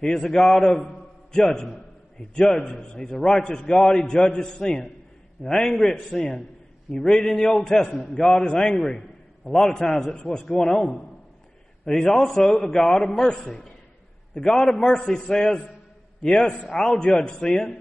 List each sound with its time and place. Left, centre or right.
0.0 s a man's voice: centre
8.2 s a man's voice: centre